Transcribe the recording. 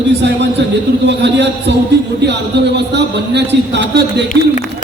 मोदी साहेबांच्या नेतृत्वाखाली आज चौथी मोठी अर्थव्यवस्था बनण्याची ताकद देखील.